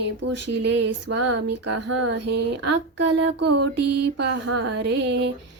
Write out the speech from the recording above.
पुशिले स्वामी कहाँ है अक्कलकोटी पहारे.